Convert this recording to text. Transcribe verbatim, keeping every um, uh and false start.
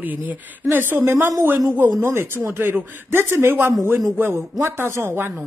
Ni na so me ma mu we nu we no me two hundred euro. Deti me wa mu we nu we one thousand one.